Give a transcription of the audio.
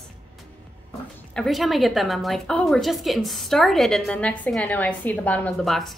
Every time I get them, I'm like, oh, we're just getting started. And the next thing I know, I see the bottom of the box.